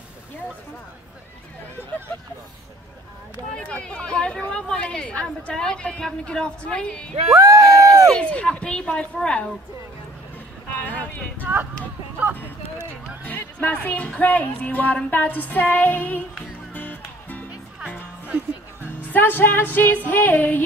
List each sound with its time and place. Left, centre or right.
3.5 s speech: centre
7.3 s speech: right
8.3 s speech: centre
10.9 s a sound: left
12.2 s speech: right
13.2 s speech: left
16.7 s music: left
18.3 s music: right
19.1 s speech: left